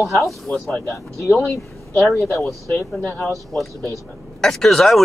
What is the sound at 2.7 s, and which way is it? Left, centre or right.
Speech, left.